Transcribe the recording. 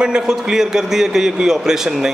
ने खुद क्लियर कर दिया कि ये कोई ऑपरेशन नहीं।